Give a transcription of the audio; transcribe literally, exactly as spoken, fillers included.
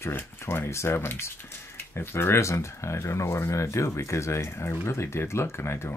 twenty-sevens. If there isn't, I don't know what I'm gonna do, because I, I really did look and I don't.